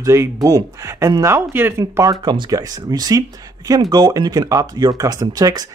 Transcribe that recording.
Today, boom. And now the editing part comes, guys. You see, you can go and you can add your custom text.